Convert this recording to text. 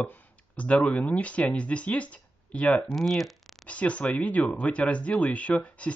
здоровье, но не все они здесь есть. Я не все свои видео в эти разделы еще